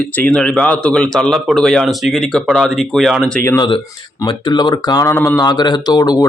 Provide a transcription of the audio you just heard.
ചെയ്യുന്ന ഇബാദത്തുകൾ തള്ളപ്പെടുകയാണ്, സ്വീകരിക്കപ്പെടാതിരിക്കുകയാണ് ചെയ്യുന്നത്. മറ്റുള്ളവർ കാണണമെന്ന ആഗ്രഹത്തോടുകൂടെ.